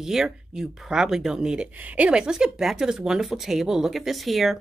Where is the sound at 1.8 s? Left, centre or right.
Right.